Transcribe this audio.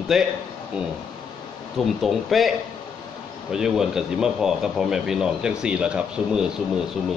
เตะ ทุ่มตรงเป๊ะ พ่อใหญ่อ้วนก็สิมาพ้อกับพ่อแม่พี่น้องจังซี่ล่ะครับ ซุมื้อ ซุมื้อ ซุมื้